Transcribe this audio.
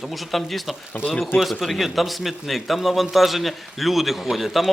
Тому що там дійсно, коли виходиш з перегіну, там смітник, там навантаження, люди ходять, там.